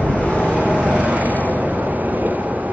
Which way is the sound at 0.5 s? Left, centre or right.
Right.